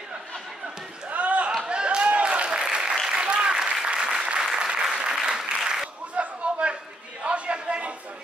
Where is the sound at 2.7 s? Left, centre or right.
Right.